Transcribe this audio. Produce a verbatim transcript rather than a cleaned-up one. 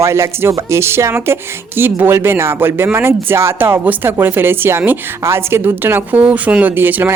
ভয় লাগছে যে ও এসে আমাকে কি বলবে না বলবে, মানে যা তা অবস্থা করে ফেলেছি আমি। আজকে দুধটা না খুব সুন্দর দিয়েছিল, মানে।